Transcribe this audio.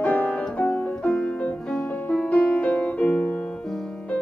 (no speech)